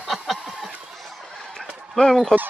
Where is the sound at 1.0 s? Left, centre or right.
Centre.